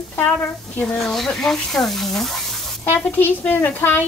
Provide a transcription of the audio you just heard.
Powder. Give it a little bit more stirring here. Half a teaspoon of cayenne.